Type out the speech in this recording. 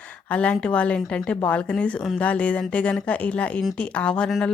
అలాంటి వాళ్ళు ఏంటంటే బాల్కనీస్ ఉందా లేదంటే కనుక ఇలా ఇంటి ఆవరణలో.